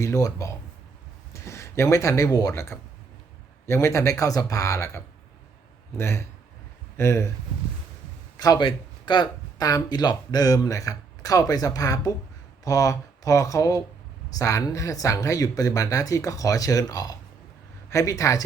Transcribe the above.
วิโรจน์บอก ยังไม่ทันได้โหวตหรอกครับ ยังไม่ทันได้เข้าสภาหรอกครับ นะ เข้าไปก็ตามอีหลอบเดิมนะครับ เข้าไปสภาปุ๊บพอเขาศาลสั่งให้หยุดปฏิบัติหน้าที่ก็ขอเชิญออก ให้พิธา